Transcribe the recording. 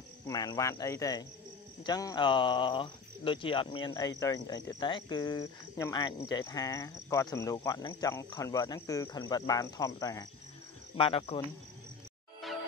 ប្រហែលវ៉ាត់អីទេ។អញ្ចឹងដូចជាអត់មានអីទៅនិយាយទៀតទេគឺខ្ញុំអាចនិយាយថាគាត់សំណួរគាត់ហ្នឹងចង់ convert ហ្នឹងគឺ convert បានធម្មតាបាទអរគុណ។